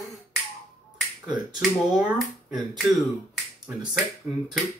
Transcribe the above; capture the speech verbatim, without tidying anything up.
Good. Two more, and two, and the second, two.